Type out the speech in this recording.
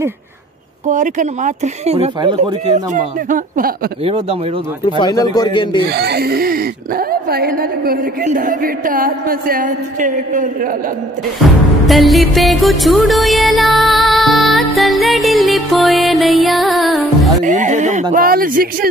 కోరికను మాత్రం. ఫైనల్ కోరిక ఏందమ్మా? ఏడొద్దమ్మా, ఏడొద్దు. ఇప్పుడు ఫైనల్ కోరిక ఏంటి? నా ఫైనల్ కోరిక నా బిడ్డ ఆత్మశాంతి చేకూరాలంతే. తల్లి పేగు చూడు ఎలా తల్లడిల్లిపోయేనయ్యా. అది ఏం చేద్దాం? వాళ్ళు శిక్ష.